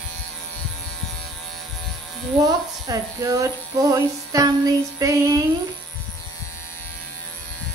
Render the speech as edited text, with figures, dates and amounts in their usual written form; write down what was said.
What a good boy Stanley's being.